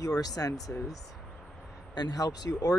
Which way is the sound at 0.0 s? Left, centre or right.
Left.